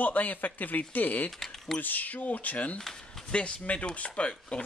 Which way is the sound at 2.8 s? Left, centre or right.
Centre.